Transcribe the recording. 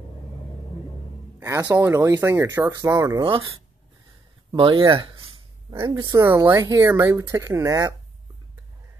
That's all the only thing your truck's not enough. But yeah, I'm just gonna lay here, maybe take a nap.